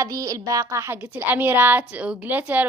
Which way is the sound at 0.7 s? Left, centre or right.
Right.